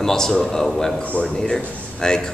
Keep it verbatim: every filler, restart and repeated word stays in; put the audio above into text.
I'm also a web coordinator. I